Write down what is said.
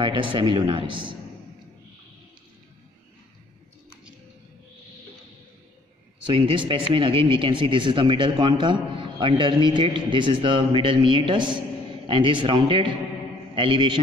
Hiatus semilunaris. So in this specimen again we can see this is the middle concha, underneath it this is the middle meatus, and this rounded elevation.